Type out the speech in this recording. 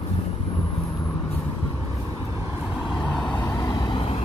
(no speech)